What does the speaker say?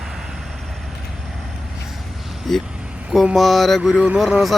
ഈ കുമാരഗുരു എന്ന് പറഞ്ഞ